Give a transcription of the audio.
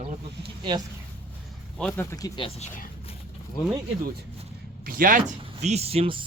От на такі ески. От на такі есочки. Вони йдуть 5800.